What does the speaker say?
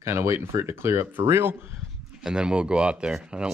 Kind of waiting for it to clear up for real, and then we'll go out there. I don't